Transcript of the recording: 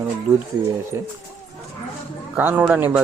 દૂધ પીવે છે. કાનુડાની.